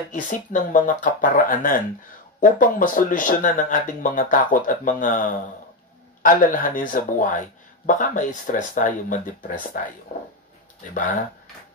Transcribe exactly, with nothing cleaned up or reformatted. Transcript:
Nag-isip ng mga kaparaanan upang masolusyonan ang ating mga takot at mga alalahanin sa buhay, baka may stress tayo, ma-depress tayo. Diba?